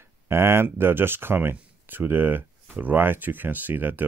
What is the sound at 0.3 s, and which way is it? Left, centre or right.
Speech, right.